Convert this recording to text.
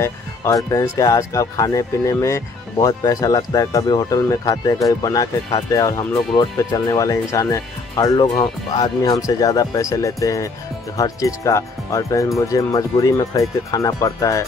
और फ्रेंड्स के आजकल खाने पीने में बहुत पैसा लगता है, कभी होटल में खाते हैं, कभी बना के खाते हैं। और हम लोग रोड पे चलने वाले इंसान हैं, हर लोग आदमी हमसे ज़्यादा पैसे लेते हैं हर चीज़ का। और फ्रेंड्स मुझे मजबूरी में खरीद के खाना पड़ता है।